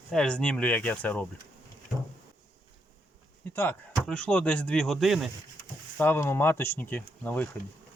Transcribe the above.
Теж знімлю, як я це роблю. І так, пройшло десь 2 години. Ставимо маточники на виході.